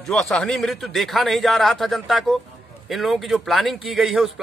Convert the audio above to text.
जो असहनीय मृत्यु देखा नहीं जा रहा था जनता को, इन लोगों की जो प्लानिंग की गई है उस।